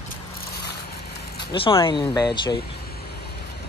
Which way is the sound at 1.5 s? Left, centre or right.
Centre.